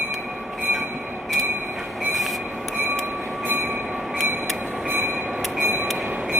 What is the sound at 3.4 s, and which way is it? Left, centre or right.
Train, right.